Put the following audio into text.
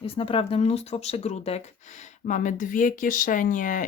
Jest naprawdę mnóstwo przegródek. Mamy dwie kieszenie.